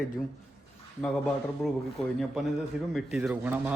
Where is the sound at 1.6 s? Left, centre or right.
Centre.